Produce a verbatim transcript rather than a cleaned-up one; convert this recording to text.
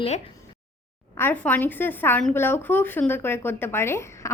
আর ফনিক্সের সাউন্ডগুলোও খুব সুন্দর করে করতে পারে।